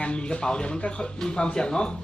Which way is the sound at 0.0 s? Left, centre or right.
Left.